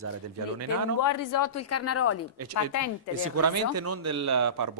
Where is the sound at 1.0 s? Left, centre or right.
Left.